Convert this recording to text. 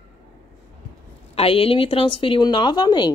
Aí ele me transferiu novamente.